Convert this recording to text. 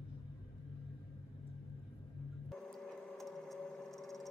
(no speech)